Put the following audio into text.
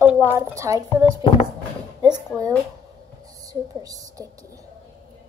A lot of Tide for this because this glue is super sticky.